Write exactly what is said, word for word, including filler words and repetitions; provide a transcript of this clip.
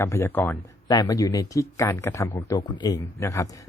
พยากรณ์ แต่มาอยู่ในที่การกระทำของตัวคุณเองนะครับ